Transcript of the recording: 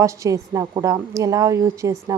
Wash చేసినా కూడా, ఎలా యూజ్ చేసినా.